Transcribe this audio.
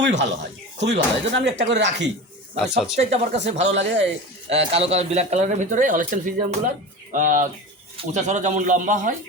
খুবই ভালো হয়, খুবই ভালো হয়। এই জন্য আমি একটা করে রাখি। মানে সবচাইতে আমার কাছে ভালো লাগে কালো কালার, ব্ল্যাক কালারের ভিতরে হলস্টাইন ফ্রিজিয়ানগুলোর উঁচা চড়া যেমন লম্বা হয়।